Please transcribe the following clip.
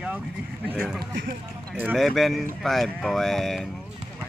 11-5 point.